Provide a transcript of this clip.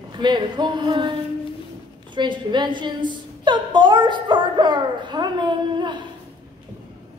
Commander Coburn, Strange Conventions, The Mars Burger! Coming.